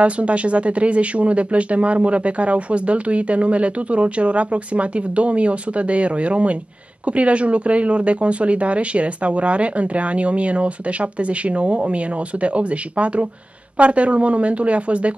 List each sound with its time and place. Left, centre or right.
0.0 s speech: right